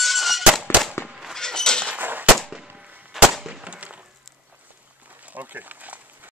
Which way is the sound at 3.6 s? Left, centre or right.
Right.